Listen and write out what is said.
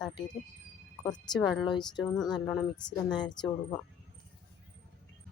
തട്ടിയിട്ട് കുറച്ച് വെള്ളം ഒഴിച്ചിട്ട് ഒന്ന് നല്ലോണം മിക്സിയിലൊന്ന് അരച്ച് കൊടുക്കുക.